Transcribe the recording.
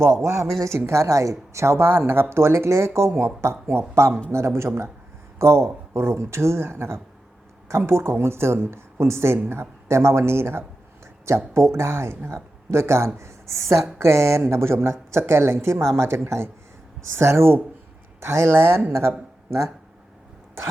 บอกว่าไม่ใช่สินค้าไทยชาวบ้านนะครับ ตัวเล็กๆก็หัวปักหัวปั๊มนะท่านผู้ชมนะ ก็หลงเชื่อนะครับ คำพูดของฮุนเซนนะครับ แต่มาวันนี้นะครับ จับโป๊ะได้นะครับ ด้วยการสแกนท่านผู้ชมนะสแกนแหล่งที่มามาจากไหน สรุปไทยแลนด์นะครับนะ